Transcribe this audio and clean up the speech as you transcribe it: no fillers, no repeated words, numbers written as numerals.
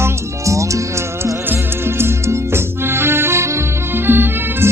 องมองเธอ